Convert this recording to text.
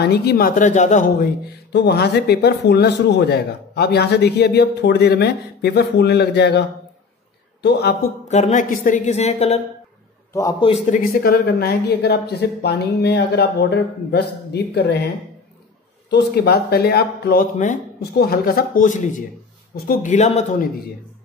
पानी की मात्रा ज़्यादा हो गई तो वहाँ से पेपर फूलना शुरू हो जाएगा। आप यहाँ से देखिए, अभी अब थोड़ी देर में पेपर फूलने लग जाएगा। तो आपको करना किस तरीके से है कलर, तो आपको इस तरीके से कलर करना है कि अगर आप जैसे पानी में अगर आप water brush deep कर रहे हैं तो उसके बाद पहले आप क्लॉथ में उसको हल्का सा पोंछ लीजिए, उसको गीला मत होने दीजिए।